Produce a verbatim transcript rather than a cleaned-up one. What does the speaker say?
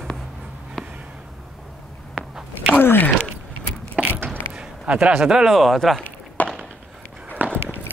Atrás, atrás los dos, atrás.